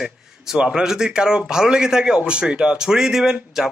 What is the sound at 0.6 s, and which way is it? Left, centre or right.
A man's voice, centre.